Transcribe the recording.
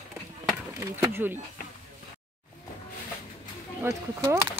Elle est toute jolie. Noix de coco.